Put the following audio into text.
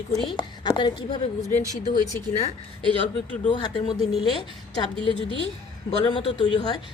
করি। আপনারা কিভাবে বুঝবেন সিদ্ধ হয়েছে কিনা? এই অল্প একটু ডো হাতের মধ্যে নিলে, চাপ দিলে যদি বলের মতো তৈরি হয়।